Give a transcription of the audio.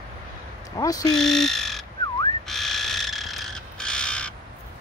Aussie.